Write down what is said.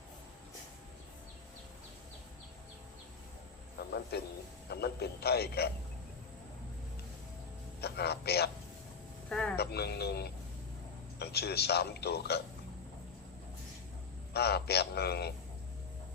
ถ้ามันเป็นไทยก็จะ 58 ค่ะ กับ 11 อันชื่อสามตัวก็ 581